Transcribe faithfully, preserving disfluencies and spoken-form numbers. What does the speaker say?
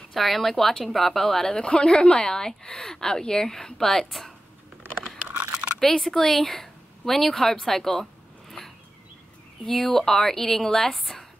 Sorry, I'm like watching Bravo out of the corner of my eye out here, but basically when you carb cycle, you are eating less.